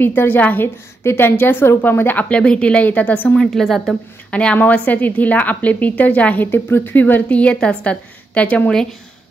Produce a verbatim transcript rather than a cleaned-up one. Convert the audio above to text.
पितर जे आहेत ते त्यांच्या स्वरूपामध्ये आपल्या भेटीला येतात असं म्हटलं जातं. आणि अमावास्या तिथीला आपले पितर जे आहेत ते पृथ्वीवरती येत असतात. त्याच्यामुळे.